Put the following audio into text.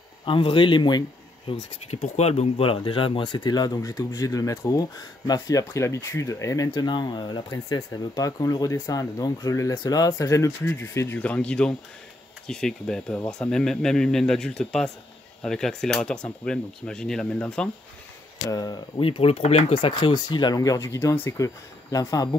En vrai, les moins. Je vais vous expliquer pourquoi. Donc voilà, déjà moi c'était là, donc j'étais obligé de le mettre haut. Ma fille a pris l'habitude et maintenant la princesse elle veut pas qu'on le redescende, donc je le laisse là. Ça gêne plus du fait du grand guidon qui fait que ben, elle peut avoir ça, même une main d'adulte passe avec l'accélérateur sans problème, donc imaginez la main d'enfant. Oui, pour le problème que ça crée aussi, la longueur du guidon, c'est que l'enfant a beaucoup